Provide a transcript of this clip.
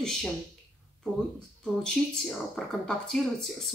Будущем получить, проконтактировать с